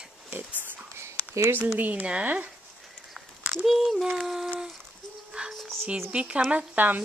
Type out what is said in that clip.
Here's Lena. Lena. She's become a thumb.